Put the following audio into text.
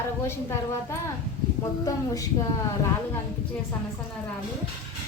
ఆరబోసిన తర్వాత మొత్తం ఉష్క రాళ్ళు కనిపించే సన్న సన్న రాళ్ళు.